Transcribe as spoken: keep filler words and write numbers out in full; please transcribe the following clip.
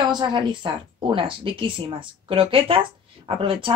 Vamos a realizar unas riquísimas croquetas aprovechando.